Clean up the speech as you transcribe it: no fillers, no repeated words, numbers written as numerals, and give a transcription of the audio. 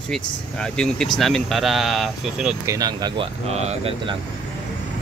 Switch. Ito yung tips namin para susunod kayo na ang gagawa. Ganito lang.